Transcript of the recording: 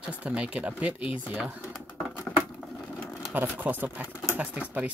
Just to make it a bit easier. But of course the plastic's bloody